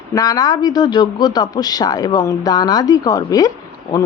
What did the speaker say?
নানাবিধ যজ্ঞ তপস্যা এবং দানাদি কর্মের।